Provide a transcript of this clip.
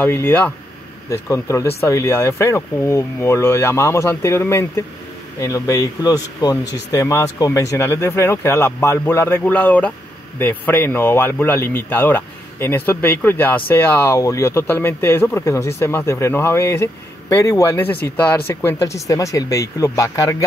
Estabilidad, descontrol de estabilidad de freno, como lo llamábamos anteriormente en los vehículos con sistemas convencionales de freno, que era la válvula reguladora de freno o válvula limitadora. En estos vehículos ya se abolió totalmente eso porque son sistemas de frenos ABS, pero igual necesita darse cuenta el sistema si el vehículo va cargado.